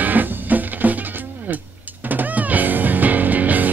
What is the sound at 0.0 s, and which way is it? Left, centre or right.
Music, right.